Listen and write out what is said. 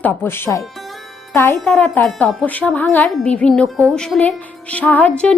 তপস্যায়। তাই তারা তার তপস্যা ভাঙার বিভিন্ন কৌশলের সাহায্য।